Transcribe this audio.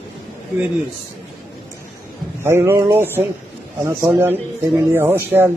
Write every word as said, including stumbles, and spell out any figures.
Güveniyoruz. Hayırlı uğurlu olsun. Anatolian Family'ye hoş geldin.